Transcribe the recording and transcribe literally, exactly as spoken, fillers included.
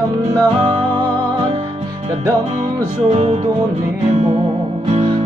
Nan ka dam zo do ne mo.